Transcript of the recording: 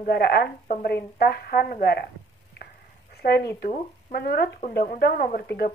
Penyelenggaraan pemerintahan negara. Selain itu, menurut Undang-Undang Nomor 30.